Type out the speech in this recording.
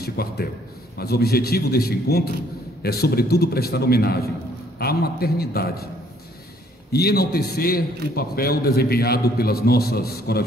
Quartel. Mas o objetivo deste encontro é, sobretudo, prestar homenagem à maternidade e enaltecer o papel desempenhado pelas nossas corajosas.